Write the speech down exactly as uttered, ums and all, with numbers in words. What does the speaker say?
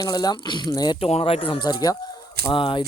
കാര്യങ്ങളെല്ലാം നേരിട്ട് ഓണറായിട്ട് സംസാരിക്കുക. ഇത്.